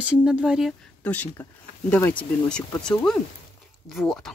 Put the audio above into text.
Осень на дворе. Тошенька, давай тебе носик поцелуем. Вот он.